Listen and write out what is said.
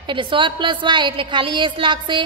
એટલે સોર plus Y એટલે ખાલી એસ લાગશે.